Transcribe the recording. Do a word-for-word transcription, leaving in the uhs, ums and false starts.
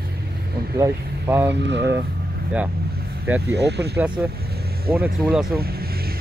Und gleich fahren, äh, ja, fährt die Open-Klasse ohne Zulassung.